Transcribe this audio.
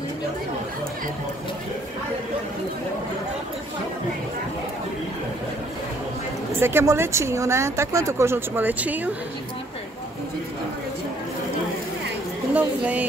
Esse aqui é moletinho, né? Tá quanto o conjunto de moletinho? 90.